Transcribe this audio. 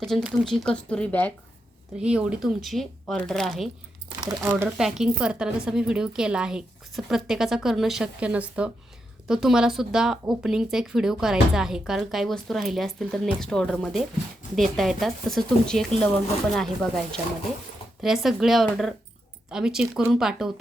त्याच्यानंतर तुमची कस्तुरी बॅग. तर ही एवढी तुमची ऑर्डर आहे. तर ऑर्डर पॅकिंग करताना जसं मी व्हिडिओ केला आहे, प्रत्येकाचा करणं शक्य नसतं, तर तुम्हालासुद्धा ओपनिंगचा एक व्हिडिओ करायचा आहे, कारण काही वस्तू राहिल्या असतील तर नेक्स्ट ऑर्डरमध्ये देता येतात. तसंच तुमची एक लवंग पण आहे बघा याच्यामध्ये. तर या सगळ्या ऑर्डर आम्ही चेक करून पाठवतो.